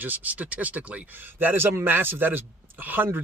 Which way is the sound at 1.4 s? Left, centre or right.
Right.